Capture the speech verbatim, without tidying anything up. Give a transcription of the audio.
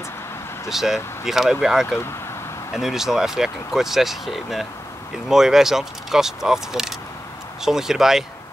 Dus uh, die gaan ook weer aankomen. En nu dus nog even lekker een kort sessietje in, uh, in het mooie Westland. Kast op de achtergrond. Zonnetje erbij.